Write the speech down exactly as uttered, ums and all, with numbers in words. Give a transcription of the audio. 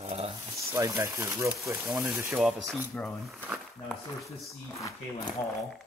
Uh, slide back here real quick. I wanted to show off a seed growing. Now I sourced this seed from Kalen Hall.